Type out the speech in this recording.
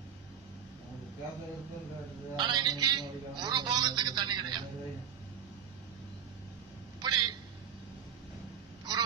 ஆனா இன்னைக்கு ஒரு போகத்துக்கு தண்ணி கிடையாது. இப்படி குரு.